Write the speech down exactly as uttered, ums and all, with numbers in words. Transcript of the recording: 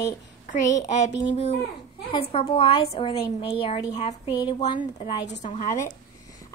Create a Beanie Boo has purple eyes, or they may already have created one, but I just don't have it.